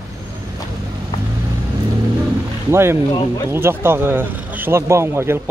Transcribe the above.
Мына эми бул жактагы шлагбаумга келип.